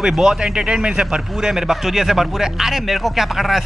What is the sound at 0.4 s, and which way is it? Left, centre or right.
Speech, centre.